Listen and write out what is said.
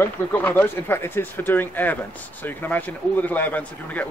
We've got one of those. In fact, it is for doing air vents. So you can imagine all the little air vents. If you want to get